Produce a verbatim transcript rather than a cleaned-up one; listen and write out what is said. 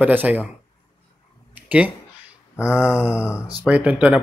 Pada saya. Okey. Ha, supaya tuan-tuan dan